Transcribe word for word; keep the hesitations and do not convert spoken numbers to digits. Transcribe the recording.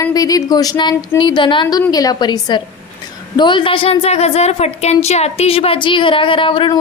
भेदीत घोषणांनी दणाणून गेला परिसर. ढोल ताशांचा गजर, फटक्यांची आतिषबाजी, घराघरावरून.